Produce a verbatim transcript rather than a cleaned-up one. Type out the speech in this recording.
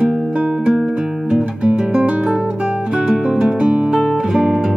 (no speech)